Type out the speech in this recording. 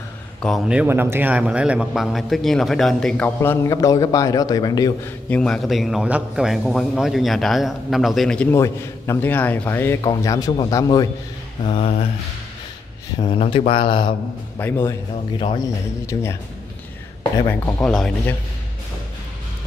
Còn nếu mà năm thứ hai mà lấy lại mặt bằng thì tất nhiên là phải đền tiền cọc lên gấp đôi gấp ba gì đó tùy bạn deal. Nhưng mà cái tiền nội thất các bạn cũng phải nói chủ nhà trả năm đầu tiên là 90, năm thứ hai phải còn giảm xuống còn 80, năm thứ ba là 70, đó, ghi rõ như vậy với chủ nhà để bạn còn có lời nữa chứ.